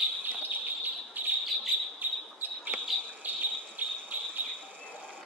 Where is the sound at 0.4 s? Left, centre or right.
Right.